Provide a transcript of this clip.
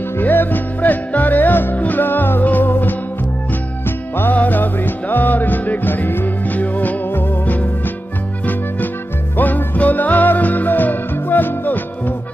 Siempre estaré a su lado para brindarle cariño, consolarlo cuando sufra.